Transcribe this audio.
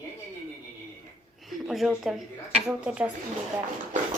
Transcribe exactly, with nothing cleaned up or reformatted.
Żółty. Żółty Justin Bieber.